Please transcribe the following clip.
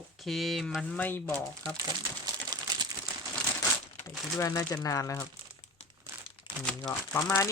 โอเคมันไม่บอกครับผม แต่คิดว่าน่าจะนานแล้วครับ นี่ก็ประมาณนี้.